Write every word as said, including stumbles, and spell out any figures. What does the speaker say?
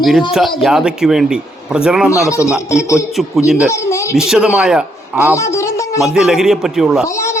വിരുദ്ധ ജാഥയ്ക്ക് വേണ്ടി പ്രചരണം നടത്തുന്ന ഈ കൊച്ചു കുഞ്ഞിന്റെ വിശദമായ ആ മദ്യലഹരിയെപ്പറ്റിയുള്ള.